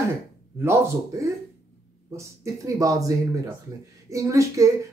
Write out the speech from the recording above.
है? लफ्ज होते हैं। बस इतनी बात जहन में रख लें। इंग्लिश के।